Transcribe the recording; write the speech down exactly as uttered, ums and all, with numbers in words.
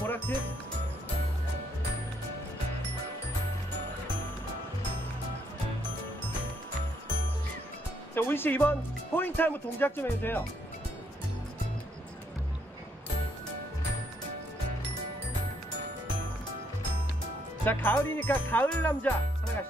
보라트. 자, 우희 씨 이번 포인트 한번 동작 좀 해주세요. 자, 가을이니까 가을 남자 하나 가시죠.